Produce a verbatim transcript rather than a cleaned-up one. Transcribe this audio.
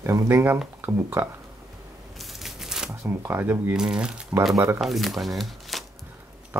Yang penting kan kebuka. Langsung buka aja begini ya. Barbar kali bukanya ya.